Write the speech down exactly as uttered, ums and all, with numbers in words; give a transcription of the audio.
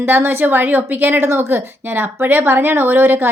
എന്താന്ന് വെച്ചാൽ വഴി ഒപ്പിക്കാനായിട്ട് നോക്ക്. ഞാൻ അപ്പോഴേ പറഞ്ഞാണ് ഓരോരോ.